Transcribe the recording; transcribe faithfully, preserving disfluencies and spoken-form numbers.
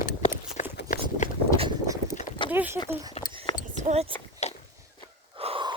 Більше називається.